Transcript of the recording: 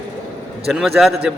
જન્મજાત જે.